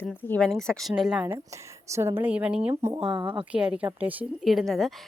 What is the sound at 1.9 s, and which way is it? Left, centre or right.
Speech, right.